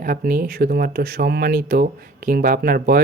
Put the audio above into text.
আপনি শুধুমাত্র সম্মানিত কিংবা আপনার বয়স।